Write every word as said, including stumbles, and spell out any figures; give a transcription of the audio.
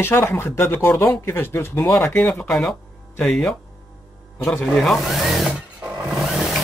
شارح مخدات ال cordon كيفاش ديروا تخدموها، راه كاينه في القناة حتى هي هضرت عليها.